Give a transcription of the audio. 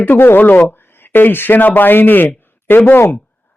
এটুকু হলো এই সেনাবাহিনী এবং